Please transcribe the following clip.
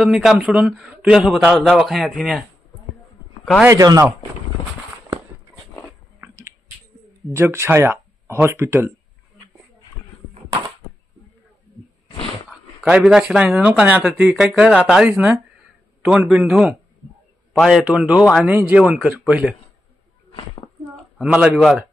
मी काम सोडून तुझ्यासोबत आलो दवाखान्यात हिन्या. काय याच्यावर नाव? जगछाया हॉस्पिटल. काय बी राशील नको नाही आता ती काय कर, आता आलीस ना तोंड बिंड धु, पाय तोंड धु आणि जेवण कर पहिलं, आणि मला बी वाढ.